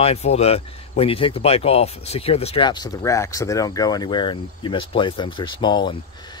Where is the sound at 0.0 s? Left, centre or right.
Left.